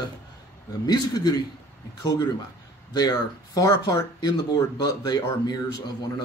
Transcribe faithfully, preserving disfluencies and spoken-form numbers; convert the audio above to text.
The Mizukaguri and Koguruma. They are far apart in the board, but they are mirrors of one another.